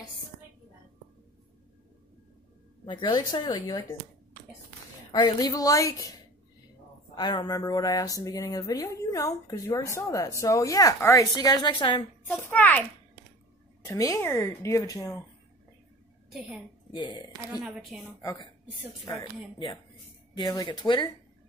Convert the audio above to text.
Yes. Like, really excited? Like, you liked it? Yes. Alright, leave a like. I don't remember what I asked in the beginning of the video. You know, because you already saw that. So, yeah. Alright, see you guys next time. Subscribe. To me, or do you have a channel? To him. Yeah. I don't have a channel. Okay. Just subscribe to him. Yeah. Do you have, like, a Twitter?